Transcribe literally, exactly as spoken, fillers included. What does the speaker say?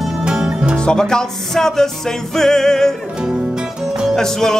Sobe a calçada sem ver a sua.